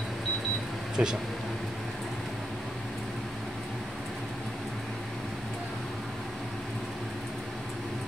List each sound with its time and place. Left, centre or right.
1.0 s speech: centre